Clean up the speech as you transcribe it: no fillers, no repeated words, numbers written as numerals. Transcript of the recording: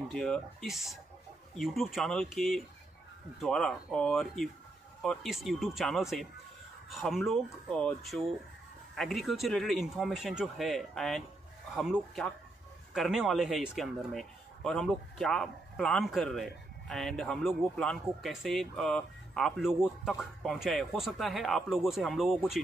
इस YouTube channel के द्वारा और इस यूट्यूब चैनल से हम लोग जो agriculture related information जो है एंड हम लोग क्या करने वाले हैं इसके अंदर में और हम लोग क्या प्लान कर रहे हैं एंड हम लोग वो प्लान को कैसे आप लोगों तक पहुंचाए। हो सकता है आप लोगों से हम लोगों को कुछ।